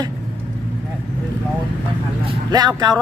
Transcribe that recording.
แล้วเอา